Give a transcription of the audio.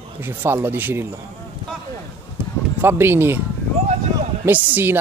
Poi c'è fallo di Cirillo. Fabbrini, Messina.